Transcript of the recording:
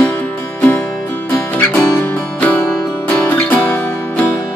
(no speech)